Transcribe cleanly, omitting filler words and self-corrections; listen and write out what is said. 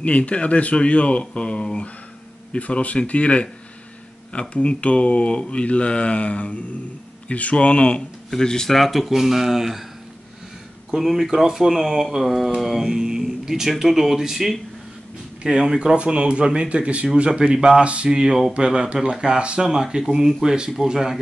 Niente, adesso io vi farò sentire appunto il suono registrato con un microfono D112, che è un microfono usualmente che si usa per i bassi o per la cassa, ma che comunque si può usare anche.